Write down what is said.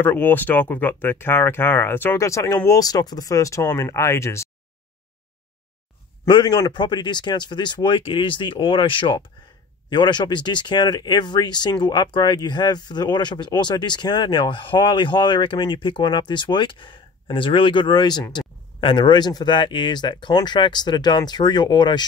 Over at Warstock, we've got the Cara Cara. That's right, we've got something on Warstock for the first time in ages. Moving on to property discounts for this week, it is the Auto Shop. The Auto Shop is discounted. Every single upgrade you have for the Auto Shop is also discounted. Now, I highly, highly recommend you pick one up this week, and there's a really good reason. And the reason for that is that contracts that are done through your Auto